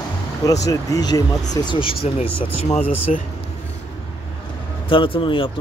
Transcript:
Burası DJ Mat Ses ve Işık Sistemleri satış mağazası. Tanıtımını yaptım.